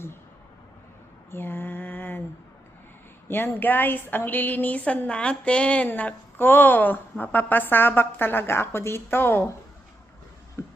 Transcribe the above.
Yan. Yan guys, ang lilinisan natin. Nako, mapapasabak talaga ako dito.